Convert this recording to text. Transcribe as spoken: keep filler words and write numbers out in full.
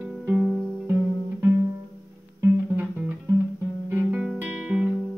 (no speech)